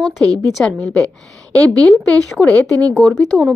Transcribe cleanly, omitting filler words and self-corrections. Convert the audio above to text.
মধ্যেই বিচার মিলবে। এই বিল পেশ করে তিনি গর্বিত।